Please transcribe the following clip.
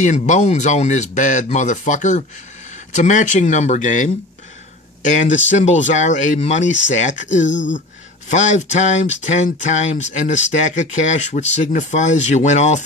And bones on this bad motherfucker. It's a matching number game, and the symbols are a money sack, 5 times, 10 times, and a stack of cash, which signifies you win all.